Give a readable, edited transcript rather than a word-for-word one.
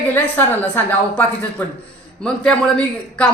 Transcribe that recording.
गेले सरांना सांगा, अहो पाकिटच पडलं. मग त्यामुळे मी काम.